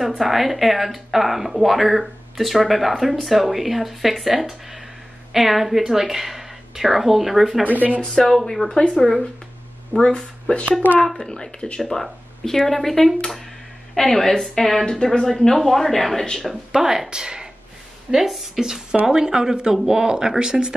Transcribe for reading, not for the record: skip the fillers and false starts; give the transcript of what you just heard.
Outside, and water destroyed my bathroom, so we had to fix it, and we had to like tear a hole in the roof and everything. So we replaced the roof with shiplap and like did shiplap here and everything. Anyways, and there was like no water damage, but this is falling out of the wall ever since.